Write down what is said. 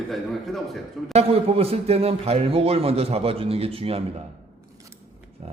일단 이런 걸 끊어보세요. 좀 타코요법을 쓸 때는 발목을 먼저 잡아주는 게 중요합니다. 자,